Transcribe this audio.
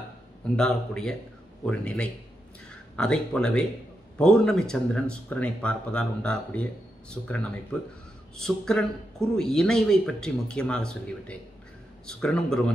உண்டாகக்கூடிய ஒரு நிலை. அதை போலவே பௌர்ணமி சந்திரன் சுக்கிரனை பார்ப்பதால் உண்டாகக்கூடிய சுக்கிரன் அமைப்பு. சுக்கிரன் குரு இணைவை பற்றி முக்கியமாக சொல்லிவிட்டேன். சுக்கிரனும் குருவும்.